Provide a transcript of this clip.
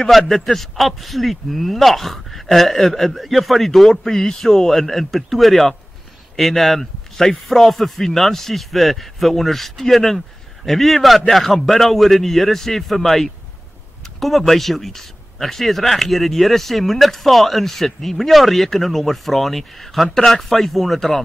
Wat, dit is absoluut nag. Een van die dorpe hierso in Pretoria en sy vra vir finansies, vir ondersteuning. En weet jy wat, ek gaan bid daaroor en die Here sê vir my, kom ek wys jou iets. Ek sê, is reg Here, die Here sê, moet niks vir haar insit nie, moenie haar rekeningnommer vra nie, gaan trek R500.